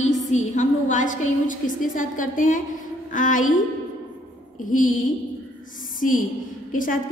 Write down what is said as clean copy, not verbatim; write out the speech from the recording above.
she। हम लोग वाज का यूज किसके साथ करते हैं? आई, ही, सी के साथ।